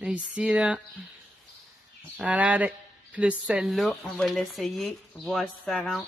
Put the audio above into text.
Ici, là, ça a l'air d'être plus celle-là. On va l'essayer, voir si ça rentre.